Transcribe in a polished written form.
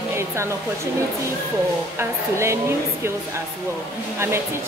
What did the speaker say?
It's an opportunity for us to learn new skills as well. I'm a teacher.